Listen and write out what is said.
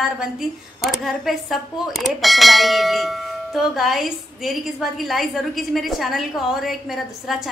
बनती और घर पे सबको ये पसंद आएगी इडली। तो गाइस देरी किस बात की, लाइक ज़रूर कीजिए मेरे चैनल को और एक मेरा दूसरा चैनल।